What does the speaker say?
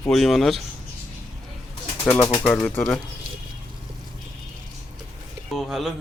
পরিমাণের তেলাপোকার ভিতরে। তো হ্যালো।